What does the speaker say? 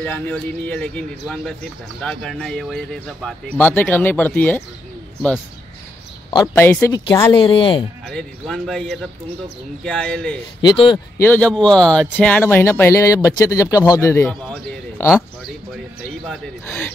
जाने वाली नहीं है, लेकिन रिजवान भाई सिर्फ धंधा करना है, ये वजह से सब बातें बातें करनी पड़ती है बस। और पैसे भी क्या ले रहे हैं। अरे रिजवान भाई, ये सब तुम तो घूम के आए ले। ये तो जब 6-8 महीना पहले जब बच्चे थे जब का भाव दे रहे हैं। भाव दे रहे। हाँ? बड़ी बड़ी सही बात है रिजवान।